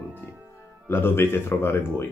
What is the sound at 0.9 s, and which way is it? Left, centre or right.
Speech, left.